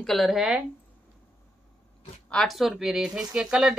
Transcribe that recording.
Colour है, 800 रुपये rate है इसके। कलर।